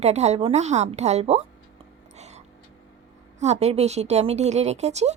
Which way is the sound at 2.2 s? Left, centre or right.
Right.